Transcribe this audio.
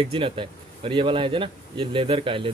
रेक्सिन आता है। और ये वाला है जो ना, ये लेदर का है।